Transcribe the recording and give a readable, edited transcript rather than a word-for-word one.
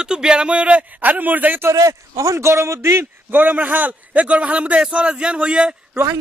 Tui biyaram óiyore, ar mori zagói tore, ehón goromor din, goromor hal, e goromor halor modde e sóra ziyán hoiye, Rohingya.